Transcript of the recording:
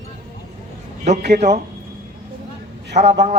দুঃখিত, সারা বাংলা।